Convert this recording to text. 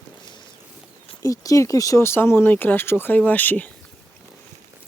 І тільки всього самого найкращого. Хай ваші.